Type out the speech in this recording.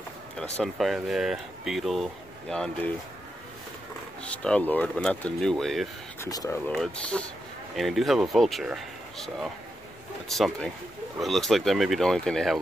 Got a Sunfire there, Beetle, Yondu, Star-Lord, but not the new wave. Two Star-Lords. And they do have a Vulture, so that's something. But it looks like that may be the only thing they have.